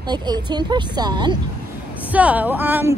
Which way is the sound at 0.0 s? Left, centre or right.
Centre.